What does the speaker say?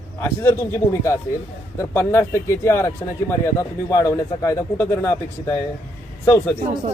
अशी जर तुमची भूमिका असेल तर 50%ची आरक्षणाची मर्यादा तुम्ही वाढवण्याचा कायदा कुठं करणं अपेक्षित आहे? संसदेत.